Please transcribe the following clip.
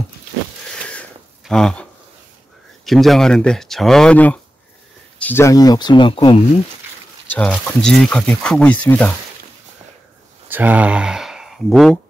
김장하는데 전혀 지장이 없을 만큼, 자, 큼직하게 크고 있습니다. 자, 무.